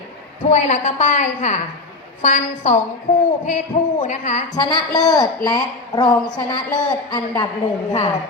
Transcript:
ถ้วยแล้วก็ป้ายค่ะ ฟันสองคู่เพศผู้นะคะ ชนะเลิศและรองชนะเลิศอันดับหนึ่งค่ะ